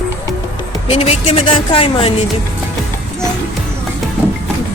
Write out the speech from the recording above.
Beni beklemeden kayma anneciğim.